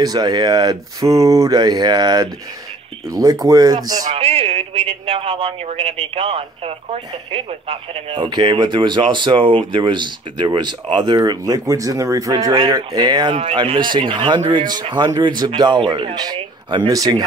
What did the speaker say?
I had food, I had liquids. Well, the food, we didn't know how long you were going to be gone, so of course the food was not put in the Okay, but there was also, there was other liquids in the refrigerator, and I'm missing hundreds, hundreds of dollars. I'm missing.